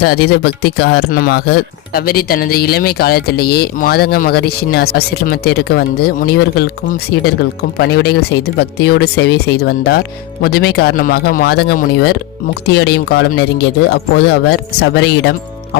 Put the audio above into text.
அதீத பக்தி காரணமாக சபரி தனது இளமை காலத்திலேயே மாதங்க மகரிஷியின் ஆசிரமத்திற்கு வந்து முனிவர்களுக்கும் சீடர்களுக்கும் பணிவிடைகள் செய்து பக்தியோடு சேவை செய்து வந்தார். முதுமை காரணமாக மாதங்க முனிவர் முக்தியடையும் காலம் நெருங்கியது. அப்போது அவர் சபரியிடம்,